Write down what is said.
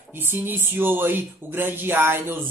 E se iniciou aí o grande Ineos.